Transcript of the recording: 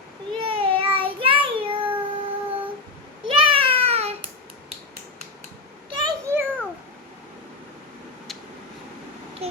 Yeah, I got you. Yeah. Get you.